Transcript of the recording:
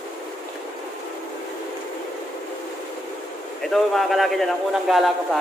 Ito mga kalaki dyan, ang unang gala ko sa